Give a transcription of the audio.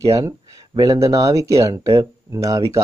වෙළඳ නාවිකයන්ට නාවික.